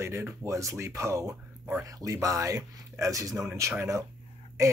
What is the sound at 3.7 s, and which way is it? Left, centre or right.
Speech, right.